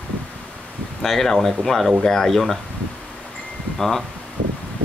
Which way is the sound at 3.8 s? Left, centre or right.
Centre.